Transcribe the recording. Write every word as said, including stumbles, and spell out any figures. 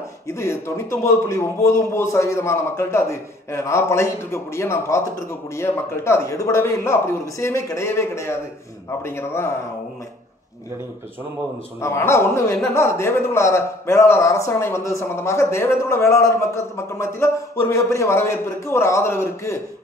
இது தொண்ணூத்தொன்பது புள்ளி ஒன்பது ஒன்பது சதவீதமான மக்கள்கிட்ட அது நான் பழகிட்டு இருக்கக்கூடிய, நான் பார்த்துட்டு இருக்கக்கூடிய மக்கள்கிட்ட அது எடுபடவே இல்லை. அப்படி ஒரு விஷயமே கிடையவே கிடையாது அப்படிங்கிறதான் உண்மை. இல்லை, நீங்கள் இப்போ சொல்லும்போது ஒன்று சொன்னீங்க. ஆனால் ஒன்று என்னன்னா, அது தேவேந்திரகுல அர வேளாளர் அரசாணை வந்தது சம்பந்தமாக தேவேந்திரகுல வேளாளர் மக்கள் மக்கள் மத்தியில் ஒரு மிகப்பெரிய வரவேற்பு இருக்கு, ஒரு ஆதரவு இருக்கு.